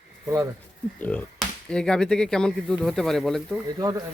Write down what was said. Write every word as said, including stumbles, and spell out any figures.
তোলা দেখ। এই গাভী থেকে কেমন কি দুধ হতে পারে বলেন তো? এটা।